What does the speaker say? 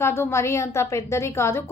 కాదు, మరీ అంత పెద్దది కాదు.